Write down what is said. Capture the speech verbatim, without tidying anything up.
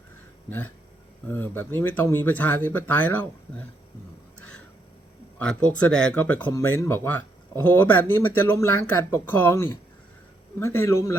นะเออแบบนี้ไม่ต้องมีประชาธิปไตยแล้วนะ พวกแสดงก็ไปคอมเมนต์บอกว่า โอ้โห แบบนี้มันจะล้มล้างการปกครองนี่ ไม่ได้ล้ม